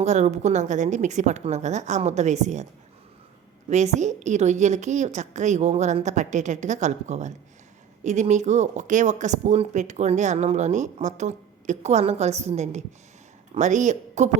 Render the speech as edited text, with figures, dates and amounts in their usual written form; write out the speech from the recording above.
గోంగూర రుబ్బుకున్నాం కదండి, మిక్సీ పట్టుకున్నాం కదా, ఆ ముద్ద వేసేయాలి. వేసి ఈ రొయ్యలకి చక్కగా ఈ గోంగూర అంతా పట్టేటట్టుగా కలుపుకోవాలి. ఇది మీకు ఒకే ఒక్క స్పూన్ పెట్టుకోండి అన్నంలోని, మొత్తం ఎక్కువ అన్నం కలుస్తుందండి. మరీ ఎక్కువ.